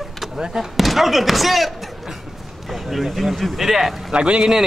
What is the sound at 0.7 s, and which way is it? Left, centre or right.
Speech, centre.